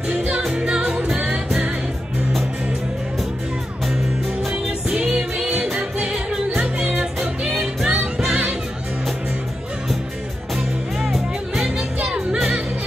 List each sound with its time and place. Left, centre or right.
0.1 s music: centre
3.8 s music: centre
10.5 s music: centre